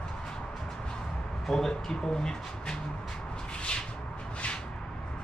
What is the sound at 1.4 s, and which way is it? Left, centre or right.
Speech, centre.